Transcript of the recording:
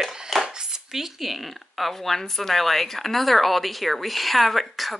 Speaking of ones that I like, another Aldi here, we have